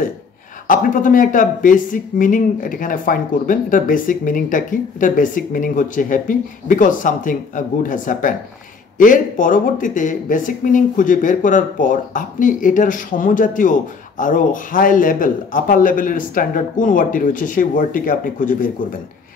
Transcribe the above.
আপনি প্রথমে একটা বেসিক মিনিং এখানে ফাইন্ড করবেন। এটার বেসিক মিনিংটা কি? এটার বেসিক মিনিং হচ্ছে happy because something good has happen. এর পরবর্তীতে বেসিক মিনিং খুঁজে বের করার পর আপনি এটার সমজাতীয় আরও হাই লেভেল, আপার লেভেলের স্ট্যান্ডার্ড কোন ওয়ার্ডটি রয়েছে সেই ওয়ার্ডটিকে আপনি খুঁজে বের করবেন।